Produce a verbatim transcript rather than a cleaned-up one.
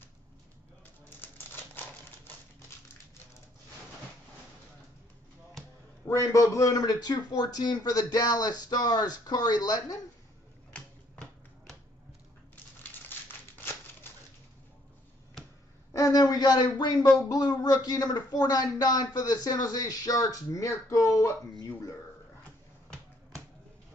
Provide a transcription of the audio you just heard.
Rainbow blue number to two fourteen for the Dallas Stars, Kari Lehtonen. And then we got a rainbow blue rookie number to four ninety-nine for the San Jose Sharks, Mirco Mueller.